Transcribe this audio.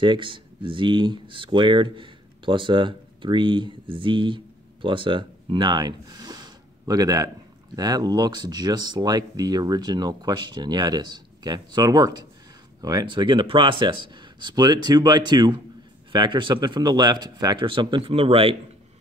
6z squared plus a 3z plus a 9. Look at that. That looks just like the original question. Yeah, it is. Okay, so it worked. All right, so again, the process. Split it 2 by 2, factor something from the left, factor something from the right.